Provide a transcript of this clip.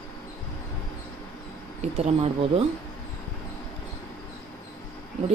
ಈ ಥರ ಮಾಡ್ಬೋದು ನೋಡಿ.